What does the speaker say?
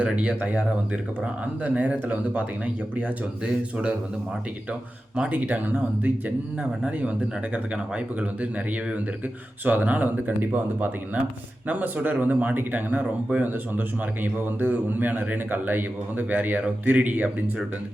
ரெடியாக தயாராக வந்து இருக்க போகிறான். அந்த நேரத்தில் வந்து பார்த்தீங்கன்னா எப்படியாச்சும் வந்து சுடர் வந்து மாட்டிக்கிட்டாங்கன்னா வந்து என்ன வேணாலும் வந்து நடக்கிறதுக்கான வாய்ப்புகள் வந்து நிறையவே வந்து இருக்குது. ஸோ அதனால் வந்து கண்டிப்பாக வந்து பார்த்தீங்கன்னா நம்ம சுடர் வந்து மாட்டிக்கிட்டாங்கன்னா ரொம்பவே வந்து சந்தோஷமாக இருக்கும். இப்போ வந்து உண்மையான ரேணுகா அல்ல, இப்போ வந்து வேறு யாரோ திருடி அப்படின்னு சொல்லிட்டு வந்து.